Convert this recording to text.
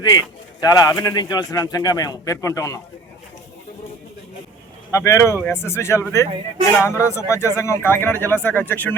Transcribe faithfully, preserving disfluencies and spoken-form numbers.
ఇది చాలా అభినందించవలసిన అంశంగా మేము పేర్కొంటూ ఉన్నాం. నా పేరు ఎస్ఎస్వి చలపతి. నేను ఆంధ్రప్రదేశ్ ఉపాధ్యాయ సంఘం కాకినాడ జిల్లా శాఖ అధ్యక్షుడిని.